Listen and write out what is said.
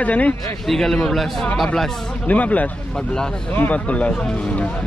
Aja nih? 3 15, 14. 15? 14. 14.